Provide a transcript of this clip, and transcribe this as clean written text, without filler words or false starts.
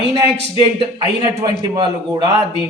Mine accident అయినటువంటి వాళ్ళు కూడా.